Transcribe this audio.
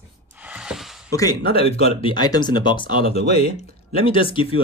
Okay, now that we've got the items in the box out of the way, let me just give you